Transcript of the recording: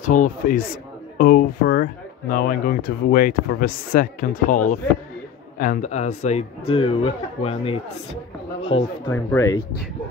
Half is over. Now I'm going to wait for the second half, and as I do when it's half-time break.